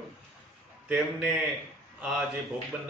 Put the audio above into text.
તેમને આ જે ભોગ બનનાર.